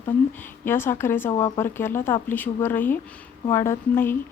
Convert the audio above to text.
आपण या साखरेचा वापर केला तर आपली शुगरही वाढत नाही.